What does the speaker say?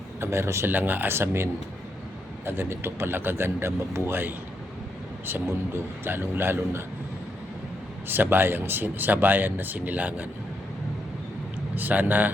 Na meron silang aasamin na ganito pala kaganda mabuhay sa mundo, lalong-lalo na sa bayan na sinilangan. Sana.